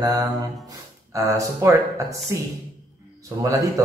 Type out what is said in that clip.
Ng support at C. So mula dito,